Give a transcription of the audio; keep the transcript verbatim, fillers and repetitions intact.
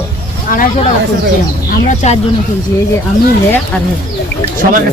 আড়াইশো টাকা তুলছি আমরা। আমরা চারজনে তুলছি, এই যে আমি, হে আর হে। সবার।